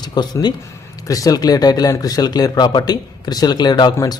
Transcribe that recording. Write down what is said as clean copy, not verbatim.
వస్తుంది. Crystal clear title and crystal clear property, crystal clear documents.